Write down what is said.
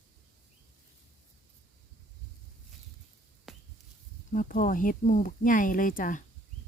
มาพอเฮ็ดหมูบักใหญ่เลยจ้ะ